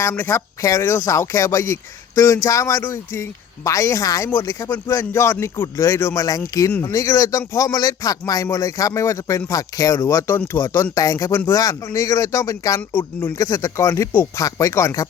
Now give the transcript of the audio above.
ามเลยครับแคลไดโนเสาร์แคลใบหยิก ตื่นเช้ามาดูจริงๆใบหายหมดเลยครับเพื่อนๆยอดนี่กุดเลยโดนแมลงกินตอนนี้ก็เลยต้องเพาะเมล็ดผักใหม่หมดเลยครับไม่ว่าจะเป็นผักแคลหรือว่าต้นถั่วต้นแตงครับเพื่อนๆตรงนี้ก็เลยต้องเป็นการอุดหนุนเกษตรกรที่ปลูกผักไปก่อนครับ